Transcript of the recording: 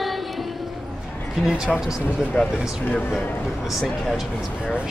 Can you talk to us a little bit about the history of the St. Cajetan's Parish?